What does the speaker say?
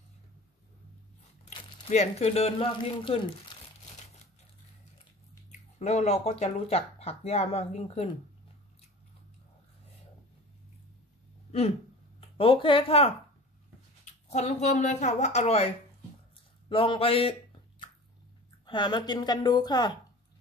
เปลี่ยนคือเดินมากยิ่งขึ้น แล้วเราก็จะรู้จักผักหญ้ามากยิ่งขึ้น โอเคค่ะ confirm เลยค่ะว่าอร่อย ลองไป หามากินกันดูค่ะ